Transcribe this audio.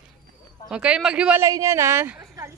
Huwag kayo maghiwalay niyan, ha.